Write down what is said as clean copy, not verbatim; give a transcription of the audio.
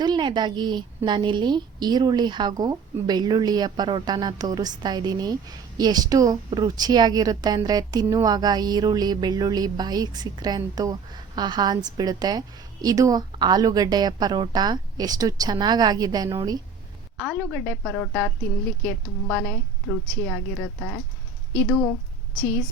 ಮೊದಲನೇದಾಗಿ ನಾನಿಲ್ಲಿ ಈರುಳ್ಳಿ ಹಾಗೂ ಬೆಳ್ಳುಳ್ಳಿಯ ಪರೋಟಾನ ತೋರಿಸ್ತಾ ಇದ್ದೀನಿ. ಎಷ್ಟು ರುಚಿಯಾಗಿರುತ್ತೆ ಅಂದರೆ ತಿನ್ನುವಾಗ ಈರುಳ್ಳಿ ಬೆಳ್ಳುಳ್ಳಿ ಬಾಯಿಗೆ ಸಿಕ್ಕರೆ ಅಂತೂ ಆಹಾ ಅನಿಸ್ಬಿಡುತ್ತೆ. ಇದು ಆಲೂಗಡ್ಡೆಯ ಪರೋಟ ಎಷ್ಟು ಚೆನ್ನಾಗಾಗಿದೆ ನೋಡಿ. ಆಲೂಗಡ್ಡೆ ಪರೋಟ ತಿನ್ನಲಿಕ್ಕೆ ತುಂಬಾ ರುಚಿಯಾಗಿರುತ್ತೆ. ಇದು ಚೀಸ್.